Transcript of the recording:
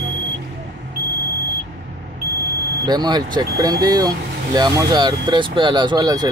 Vemos el check prendido, le vamos a dar tres pedalazos al acelerador.